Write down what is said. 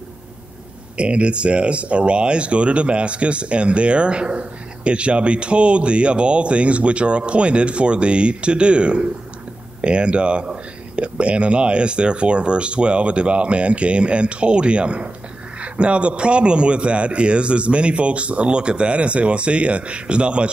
And it says, "Arise, go to Damascus, and there it shall be told thee of all things which are appointed for thee to do." And Ananias, therefore, in verse 12, a devout man came and told him. Now, the problem with that is many folks look at that and say, well, see, there's not much